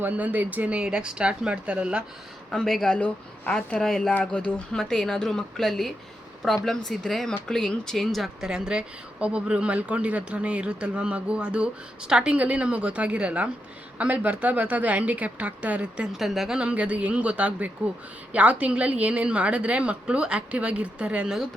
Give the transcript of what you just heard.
ಒಂದೊಂದು ಹೆಜ್ಜೆನೇ ಇಡೋಕ್ಕೆ ಸ್ಟಾರ್ಟ್ ಮಾಡ್ತಾರಲ್ಲ, ಅಂಬೆಗಾಲು, ಆ ಥರ ಎಲ್ಲ ಆಗೋದು. ಮತ್ತು ಏನಾದರೂ ಮಕ್ಕಳಲ್ಲಿ ಪ್ರಾಬ್ಲಮ್ಸ್ ಇದ್ದರೆ ಮಕ್ಕಳು ಹೆಂಗೆ ಚೇಂಜ್ ಆಗ್ತಾರೆ ಅಂದರೆ, ಒಬ್ಬೊಬ್ಬರು ಮಲ್ಕೊಂಡಿರೋ ಹತ್ರನೇ ಇರುತ್ತಲ್ವ ಮಗು, ಅದು ಸ್ಟಾರ್ಟಿಂಗಲ್ಲಿ ನಮಗೆ ಗೊತ್ತಾಗಿರಲ್ಲ. ಆಮೇಲೆ ಬರ್ತಾ ಬರ್ತಾ ಅದು ಹ್ಯಾಂಡಿಕ್ಯಾಪ್ಟ್ ಆಗ್ತಾ ಇರುತ್ತೆ ಅಂತಂದಾಗ ನಮಗೆ ಅದು ಹೆಂಗೆ ಗೊತ್ತಾಗಬೇಕು, ಯಾವ ತಿಂಗಳಲ್ಲಿ ಏನೇನು ಮಾಡಿದ್ರೆ ಮಕ್ಕಳು ಆ್ಯಕ್ಟಿವ್ ಆಗಿರ್ತಾರೆ ಅನ್ನೋದು.